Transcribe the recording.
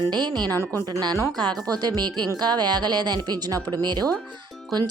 నేను అనుకుంటున్నాను. కాకపోతే మీకు ఇంకా వేగలేదనిపించినప్పుడు మీరు కొంచెం.